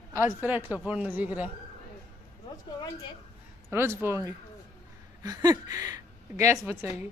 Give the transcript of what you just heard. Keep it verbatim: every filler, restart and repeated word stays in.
आज फिर का फोन नजीक रहा। रोज पोवांगे, रोज पोवांगे, गैस बचेगी।